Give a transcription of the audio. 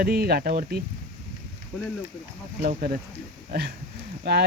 कधी घाटावरती? लवकरच.